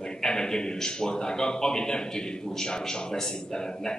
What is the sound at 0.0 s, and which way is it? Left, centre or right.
A man's voice, centre.